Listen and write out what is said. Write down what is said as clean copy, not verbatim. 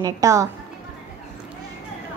കേട്ടോ.